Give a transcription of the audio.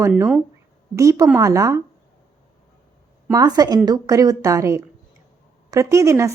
ವನ್ನು ದೀಪಮಾಲಾ ಮಾಸ ಎಂದು ಕರೆಯುತ್ತಾರೆ. ಪ್ರತಿದಿನ.